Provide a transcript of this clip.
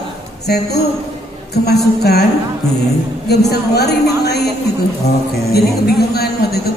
Saya tuh kemasukan, nggak bisa ngeluarin yang lain gitu. Jadi kebingungan waktu itu.